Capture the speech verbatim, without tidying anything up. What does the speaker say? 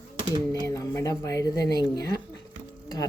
പിന്നെ നമ്മുടെ വഴുതനങ്ങ. കറി.